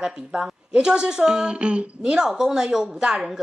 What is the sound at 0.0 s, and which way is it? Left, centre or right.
A woman's voice, centre.